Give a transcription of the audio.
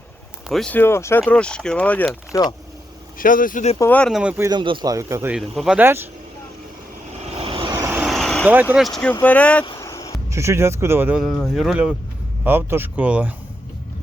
Ось все, ще трошечки, молодець. Все. Зараз сюди повернемо і поїдемо до Славіка, заїдемо. Попадеш? Давай трошечки вперед. Чуть-чуть газку давай, давай, давай. І руля. Автошкола.